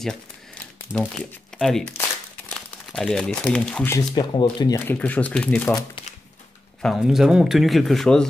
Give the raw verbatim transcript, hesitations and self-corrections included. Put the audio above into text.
Donc, allez. Allez, allez, soyons fous. J'espère qu'on va obtenir quelque chose que je n'ai pas. Enfin, nous avons obtenu quelque chose.